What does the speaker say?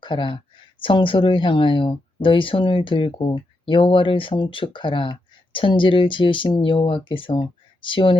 하라. 성소를 향하여 너희 손을 들고 여호와를 송축하라. 천지를 지으신 여호와께서 시온에.